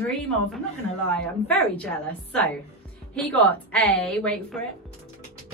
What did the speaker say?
Dream of. I'm not gonna lie, I'm very jealous. So he got a, wait for it,